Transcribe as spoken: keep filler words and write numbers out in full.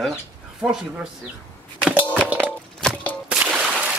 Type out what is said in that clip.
来了，放水多试一下。